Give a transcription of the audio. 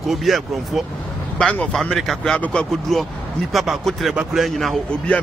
Obiara kurɔmfoɔ. Bank of America koraa bɛkɔ akɔdurɔ, nipa baako trɛba koraa nyina hɔ obiara.